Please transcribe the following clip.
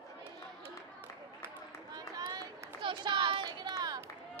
Come on, Shine. Go, Shine. Shake it off.